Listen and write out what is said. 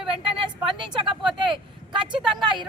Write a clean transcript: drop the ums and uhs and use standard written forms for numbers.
వెంటనే స్పందించకపోతే ఖచ్చితంగా.